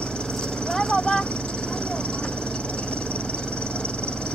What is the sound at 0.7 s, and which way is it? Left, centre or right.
Vehicle, left.